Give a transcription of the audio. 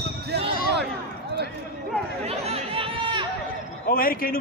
Ó o Eric aí no